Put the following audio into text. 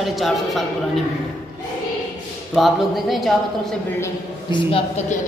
450 साल पुरानी बिल्डिंग। तो आप लोग देख रहे हैं चारों तरफ से बिल्डिंग, इसमें अब तक।